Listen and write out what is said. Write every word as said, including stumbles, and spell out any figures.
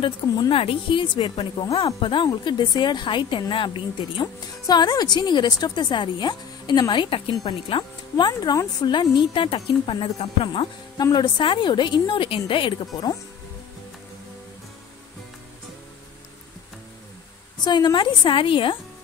பண்றதுக்கு முன்னாடி ஹீல்ஸ் வேர் பண்ணிக்கோங்க. அப்பதான் உங்களுக்கு டிசையர்ட் ஹைட் என்ன அப்படின்னு தெரியும். ஸோ அதை வச்சு நீங்கள் rest of the சாரியை இந்த மாதிரி டக்கின் பண்ணிக்கலாம். ஒன் ரவுண்ட் ஃபுல்லாக நீட்டாக டக்கின் பண்ணதுக்கு அப்புறமா நம்மளோட சாரியோட இன்னொரு எண்டை எடுக்க போகிறோம். ஸோ இந்த மாதிரி சாரியை